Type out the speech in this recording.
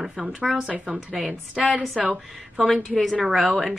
To film tomorrow, so I filmed today instead. So filming 2 days in a row and